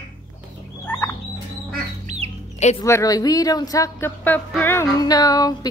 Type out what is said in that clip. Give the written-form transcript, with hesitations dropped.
It's literally, we don't talk about Bruno.